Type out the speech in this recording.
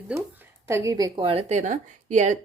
ಇದು ತೆಗಿಬೇಕು ಅಳತೆನ.